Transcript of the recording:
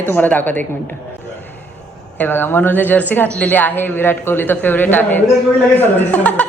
तुम्हाला दाखवते एक मिनटं. हे बघा, मनोजने जर्सी घातलेली आहे. विराट कोहली तर फेवरेट आहे. विराट कोहली लगेच आला.